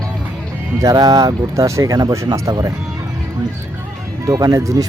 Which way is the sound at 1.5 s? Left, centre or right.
Right.